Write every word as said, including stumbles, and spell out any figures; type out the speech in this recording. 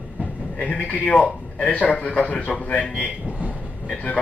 踏切を列車が通過する直前に通過。